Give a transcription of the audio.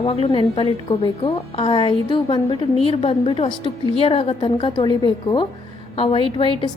ಯಾವಾಗಲೂ ನೆನಪಲ್ಲಿ ಇಟ್ಕೋಬೇಕು. ಇದು ಬಂದ್ಬಿಟ್ಟು ನೀರು ಬಂದ್ಬಿಟ್ಟು ಅಷ್ಟು ಕ್ಲಿಯರ್ ಆಗೋ ತನಕ ತೊಳಿಬೇಕು. ಆ ವೈಟ್ ವೈಟ್.